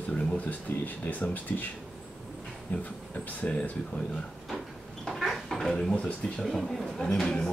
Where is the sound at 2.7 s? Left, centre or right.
Left.